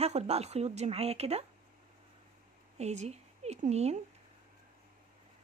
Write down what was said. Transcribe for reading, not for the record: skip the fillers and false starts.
هاخد بقى الخيوط دي معايا كده، ادي 2.